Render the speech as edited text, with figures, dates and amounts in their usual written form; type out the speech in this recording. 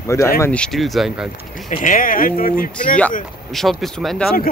Weil du einmal nicht still sein kannst. Hä, Alter, und ja, schaut bis zum Ende an.